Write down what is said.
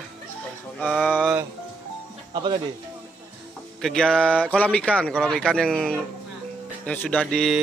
Apa tadi? Kegiatan kolam ikan yang sudah di.